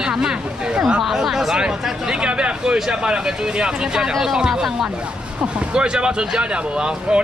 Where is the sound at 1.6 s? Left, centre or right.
Right.